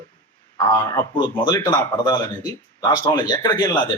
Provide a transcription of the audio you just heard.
అప్పుడు మొదలెట్టిన ఆ పరదాలు అనేది రాష్ట్రంలో ఎక్కడికి వెళ్ళినా అదే.